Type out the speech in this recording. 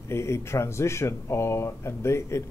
A transition, and it